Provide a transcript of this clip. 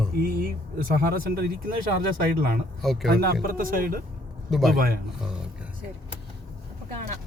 ഈ Sahara centre ഇരിക്കുന്നത് Sharjah സൈഡിലാണ്. അതിന്റെ അപ്പുറത്തെ സൈഡ് ദുബായ് ആണ്. ശരി, അപ്പൊ കാണാം.